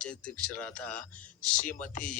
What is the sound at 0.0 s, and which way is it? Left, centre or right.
Speech, centre.